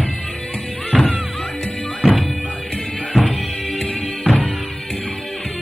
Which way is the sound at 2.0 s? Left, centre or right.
Centre.